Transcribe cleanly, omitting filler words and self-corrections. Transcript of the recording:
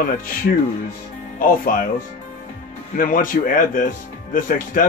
Want to choose all files, and then once you add this, this extends.